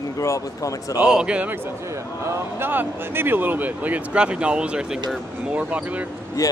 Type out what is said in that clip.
Didn't grow up with comics at all. Oh, okay, that makes sense. Yeah. Nah, maybe a little bit. Like, it's graphic novels, I think, are more popular.